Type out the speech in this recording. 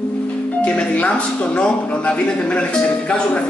Και με τη λάμψη των όπλων να δίνεται με έναν εξαιρετικά ζωγραφικό.